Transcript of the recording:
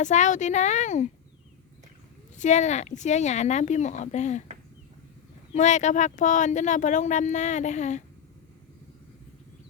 เศร้าตินาง เสียน่ะเสียหยาน้ำพี่หมอบเลยค่ะ เมื่อยก็พักผ่อนจนนอนพะลงดำหน้าได้ค่ะ